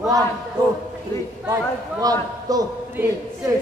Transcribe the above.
1, 2, 3, 5, 1, 2, 3, 6.